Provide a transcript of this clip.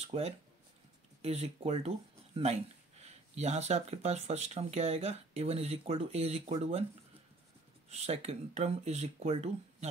Square is equal to 9। यहाँ से आपके पास फर्स्ट टर्म क्या आएगा, a1 is equal to a is equal to 1, second term is equal to, यहाँ।